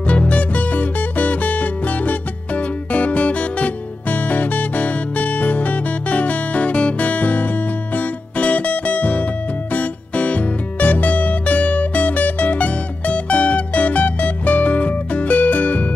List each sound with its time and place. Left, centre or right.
0.0 s music: left